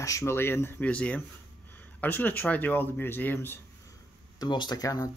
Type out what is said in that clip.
Ashmolean Museum. I'm just going to try to do all the museums the most I can.